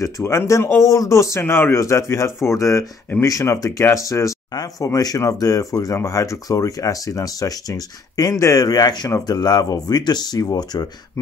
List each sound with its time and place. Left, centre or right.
0.0 s speech: left
1.4 s speech: left
1.8 s speech: left
8.5 s speech: left